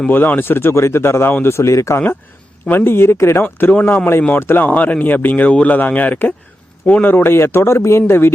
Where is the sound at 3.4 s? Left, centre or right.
Centre.